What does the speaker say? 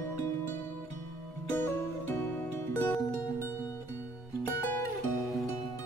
(no speech)